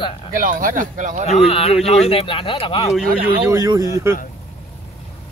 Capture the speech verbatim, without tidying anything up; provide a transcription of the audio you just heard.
Cái lon hết rồi, cái lon hết rồi. Vui vui vui. Đem lạnh hết rồi phải không? Vui vui vui vui vui.